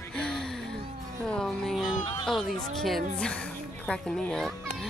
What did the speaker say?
Oh man. Oh, these kids cracking me up.